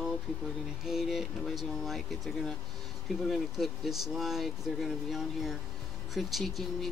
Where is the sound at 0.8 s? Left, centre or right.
Centre.